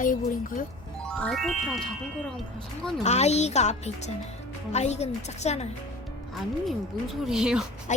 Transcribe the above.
아이보리인가요? 아이보리랑 작은 거랑 별 상관이 없는데. 아이가 앞에 있잖아요. 그런가? 아이는 작잖아요. 아니에요. 뭔 소리예요?